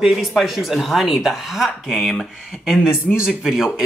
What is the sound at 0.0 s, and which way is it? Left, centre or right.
Speech, centre.